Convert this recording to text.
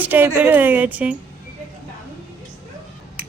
টাইপের হয়ে গেছে।